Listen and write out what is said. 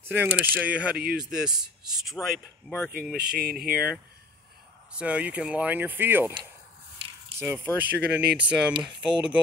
Today I'm going to show you how to use this stripe marking machine here so you can line your field. So first you're going to need some